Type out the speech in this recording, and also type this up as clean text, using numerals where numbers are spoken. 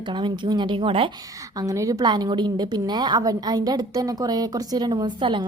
എടുക്കണം എനിക്ക് കുഞ്ഞാറ്റയും കൂടെ. അങ്ങനെ ഒരു പ്ലാനും കൂടി ഉണ്ട്. പിന്നെ അതിന്റെ അടുത്ത് തന്നെ കുറച്ച് 2-3 സ്ഥലങ്ങൾ.